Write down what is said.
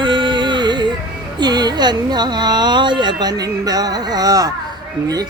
ఈ అన్యాయప నిండా. నీ.